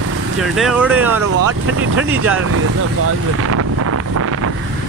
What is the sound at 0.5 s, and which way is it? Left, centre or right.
Speech, centre.